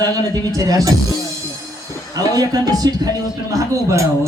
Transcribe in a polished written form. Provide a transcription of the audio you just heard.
जागा ना ती बिचारी अशी. अहो, एखादं सीट खाली होतो, मागं उभा राहावं.